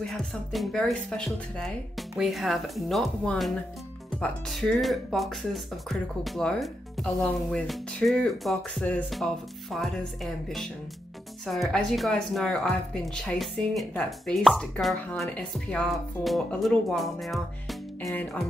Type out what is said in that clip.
We have something very special today. We have not one, but two boxes of Critical Blow, along with two boxes of Fighter's Ambition. So as you guys know, I've been chasing that Beast Gohan SPR for a little while now, and I'm